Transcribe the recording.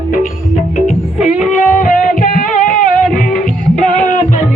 సిలువదారి నా.